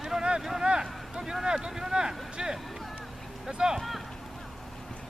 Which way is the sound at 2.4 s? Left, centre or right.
Centre.